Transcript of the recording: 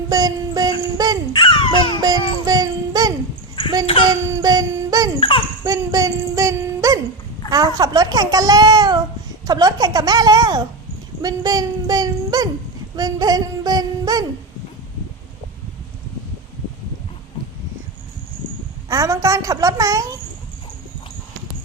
บึนบึนบึนบึนบึนบึนบึนบึนบึนบึนบึนบึนบึนบึนบึนเอาขับรถแข่งกันแล้วขับรถแข่งกับแม่แล้วบึนบึนบึนบึนบึนบึนบึนบึน มังกรขับรถไหม